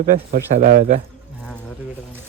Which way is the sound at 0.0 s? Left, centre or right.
Right.